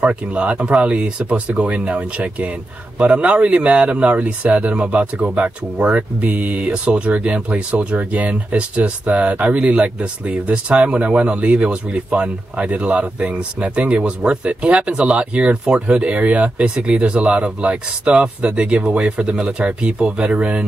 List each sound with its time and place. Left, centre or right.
0.0 s speech: right